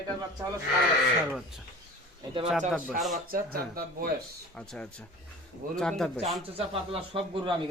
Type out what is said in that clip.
এটা বাচ্চা হলো ষাঁড় বাচ্চা। ষাঁড় বাচ্চা। চার এটা বাচ্চা দাঁত বয়স। ষাঁড় বাচ্চা, চার দাঁত বয়স। আচ্ছা আচ্ছা। চার গরু কিন্তু দাঁত বয়স। চামচা পাতলা সব গরু আমি।